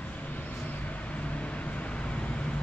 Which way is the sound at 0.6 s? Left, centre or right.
Left.